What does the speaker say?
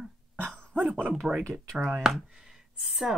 I don't want to break it trying. So.